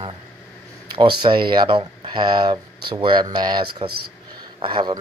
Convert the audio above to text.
Or say I don't have to wear a mask because I have a